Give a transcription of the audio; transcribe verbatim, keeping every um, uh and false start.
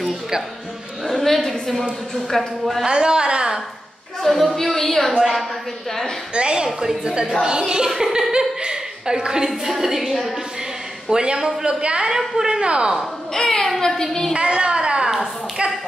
Ciucca. Non ho detto che sei molto ciucca tu, eh. Allora, sono più io andata che te. Lei è alcolizzata di vini. Alcolizzata di vini. Vogliamo vloggare oppure no? Eh, un attimino. Allora, scatta.